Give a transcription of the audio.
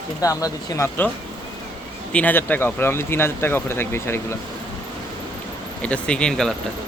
কিন্তু আমরা দিচ্ছি মাত্র 3000 টাকা অফার, অনলি 3000 টাকা অফারে থাকবে এই শাড়িগুলো। এটা সি গ্রিন কালারটা।